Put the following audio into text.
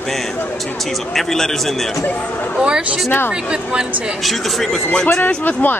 Band, 2 T's. Every letter's in there. Or Shoot the Freak with 1 T. Shoot the Freak with 1 T. Twitter's with 1.